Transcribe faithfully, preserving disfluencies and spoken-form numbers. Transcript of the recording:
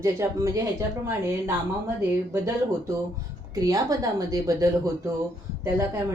ज्याच्या म्हणजे ह्याच्याप्रमाणे नामामध्ये बदल होतो, क्रियापदामध्ये बदल होतो, त्याला काय.